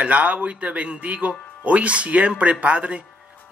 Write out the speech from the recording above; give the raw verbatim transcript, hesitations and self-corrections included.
Alabo y te bendigo hoy siempre, Padre.